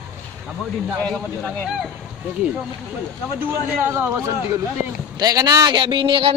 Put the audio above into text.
Kamu di Kamu di nangis. Nomor 2 nih. Ta' kena, kayak bini kan.